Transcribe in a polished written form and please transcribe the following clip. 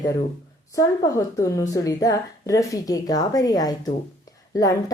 ಸ್ವಲ್ಪ ಹೊತ್ತು ನುಸುಳಿದ ರಫಿಗೆ ಗಾಬರಿಯಾಯಿತು.